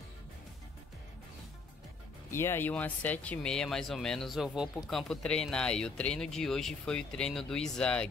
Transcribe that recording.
E aí umas 7:30 mais ou menos eu vou pro campo treinar. E o treino de hoje foi o treino do Isaac.